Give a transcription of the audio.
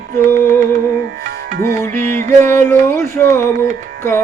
ভুলি গেল সব।